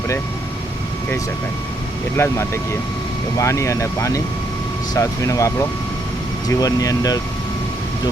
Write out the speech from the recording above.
આપણે કહી શકાય. એટલા જ માટે કહીએ કે વાણી અને પાણી સાચવીને વાપરો જીવનની અંદર. જો.